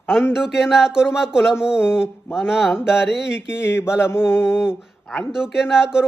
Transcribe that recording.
అందుకే నా కురుమ కులము మన అందరికీ బలము. అందుకే నా కురుమ.